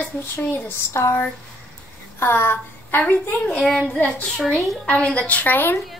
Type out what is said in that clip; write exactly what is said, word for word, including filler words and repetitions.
Christmas tree, the star, uh, everything, and the tree, I mean the train.